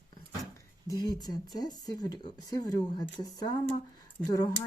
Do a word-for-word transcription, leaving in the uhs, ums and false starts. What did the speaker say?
Дивіться, це севрю- севрюга, це сама дорога.